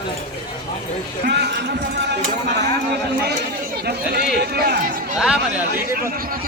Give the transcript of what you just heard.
రా మరి.